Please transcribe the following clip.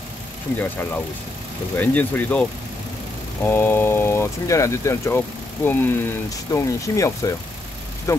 충전이 잘 나오고 있어요. 그래서 엔진 소리도 충전이 안 될 때는 조금 시동이 힘이 없어요. 시동.